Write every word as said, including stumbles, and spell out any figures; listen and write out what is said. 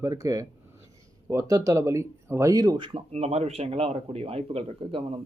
பேருக்கு ஒத்த தலைவலி, வயிறு உஷ்ணம், இந்த மாதிரி விஷயங்கள்லாம் வரக்கூடிய வாய்ப்புகள் இருக்குது. கவனம்.